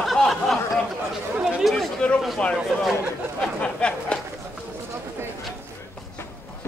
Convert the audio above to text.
Dat is de rommelmarkt.